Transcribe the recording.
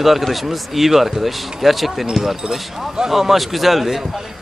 Arkadaşımız iyi bir arkadaş. Gerçekten iyi bir arkadaş. Ama maç güzeldi.